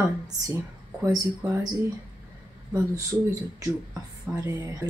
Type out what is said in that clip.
Anzi, quasi quasi vado subito giù a fare.